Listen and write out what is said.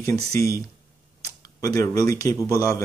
can see what they're really capable of.